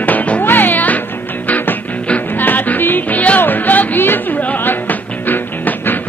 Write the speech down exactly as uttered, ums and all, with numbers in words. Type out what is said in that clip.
When I see your love is rough.